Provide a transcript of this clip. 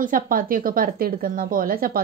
ചപ്പാത്തിയൊക്കെ പരത്തിയെടുക്കുന്ന പോലെ ചപ്പാത്തി.